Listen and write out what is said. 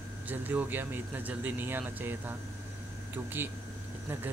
जल्दी हो गया, मैं इतना जल्दी नहीं आना चाहिए था क्योंकि इतना।